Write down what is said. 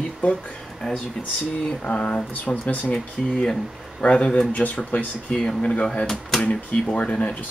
MeetBook, as you can see, this one's missing a key, and rather than just replace the key, I'm going to go ahead and put a new keyboard in it just